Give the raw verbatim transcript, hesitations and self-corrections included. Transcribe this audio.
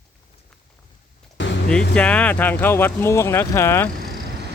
นี่จ้าทางเข้าวัดม่วงนะคะ